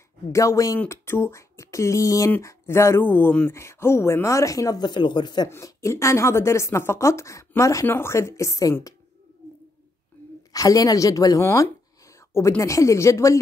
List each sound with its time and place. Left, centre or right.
0.3 s speech: left
0.8 s a woman's voice: left
2.4 s speech: left
5.5 s a woman's voice: left
7.8 s a woman's voice: left
10.5 s a woman's voice: left